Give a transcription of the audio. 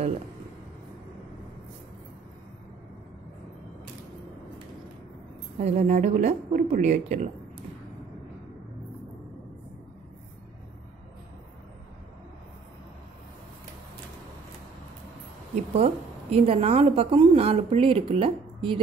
அதில் நடுவில் ஒரு புள்ளி வச்சிடலாம். இப்போ இந்த 4 பக்கமும் 4 புள்ளி இருக்குல்ல, இது.